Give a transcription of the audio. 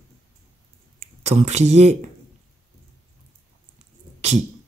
Templiers. Qui?